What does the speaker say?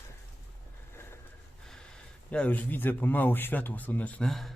Ja już widzę pomału światło słoneczne.